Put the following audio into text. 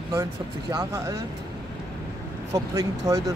49 Jahre alt, verbringt heute